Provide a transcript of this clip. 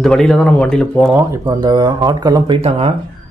இந்த வழியில தான் நம்ம வண்டியில் போனோம். இப்போ அந்த ஆட்கள்லாம் போயிட்டாங்க.